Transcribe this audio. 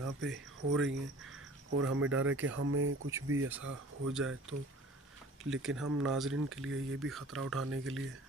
यहाँ पे हो रही हैं और हमें डर है कि हमें कुछ भी ऐसा हो जाए तो, लेकिन हम नाज़रीन के लिए ये भी ख़तरा उठाने के लिए।